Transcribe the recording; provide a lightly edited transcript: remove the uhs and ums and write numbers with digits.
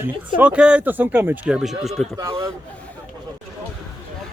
Okej, to są kamyczki, jakby się ktoś pytał.